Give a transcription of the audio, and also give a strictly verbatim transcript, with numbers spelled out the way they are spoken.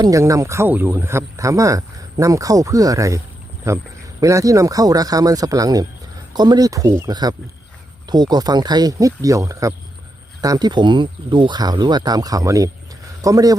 ยังนำเข้าอยู่นะครับ ถามว่านำเข้าเพื่ออะไรครับ เวลาที่นำเข้าราคามันสำปะหลังเนี่ยก็ไม่ได้ถูกนะครับ ถูกกว่าฝั่งไทยนิดเดียวนะครับ ตามที่ผมดูข่าวหรือว่าตามข่าวมานี่ ก็ไม่ได้